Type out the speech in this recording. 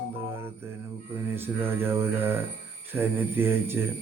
വസന്തകാലത്ത് Nebuchadnezzar രാജാവ് സൈന്യത്തെ അയച്ച്.